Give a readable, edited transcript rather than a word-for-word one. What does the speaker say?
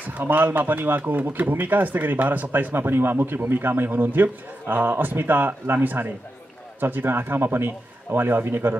हमालमा पनि उहाँको मुख्य भूमिका, यस्तै गरी 1227मा पनि उहाँ मुख्य भूमिकामै हुनुहुन्थ्यो। अस्मिता लामिछाने चलचित्र आँखामा पनि उहाँले अभिनय गर्नु।